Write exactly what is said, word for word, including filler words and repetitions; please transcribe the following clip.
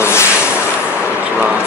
行きます。